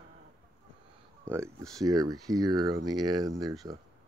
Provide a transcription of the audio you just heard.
But you see over here on the end, there's a